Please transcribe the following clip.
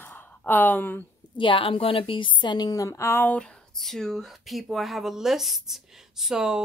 Yeah, I'm going to be sending them out to people. I have a list. So